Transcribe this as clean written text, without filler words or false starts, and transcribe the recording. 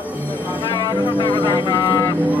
ありがとうございます。